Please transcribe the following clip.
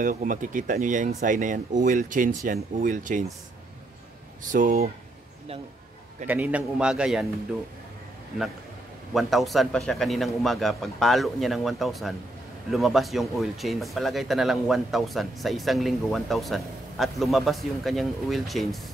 Kung makikita nyo yung sign na yan, oil change yan, oil change. So, kaninang umaga yan, 1,000 pa siya kaninang umaga. Pagpalo niya ng 1,000, lumabas yung oil change. Pagpalagay ta na lang 1,000, sa isang linggo 1,000. At lumabas yung kanyang oil change.